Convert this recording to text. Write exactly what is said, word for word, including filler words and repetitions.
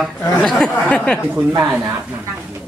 คุณแม่นะ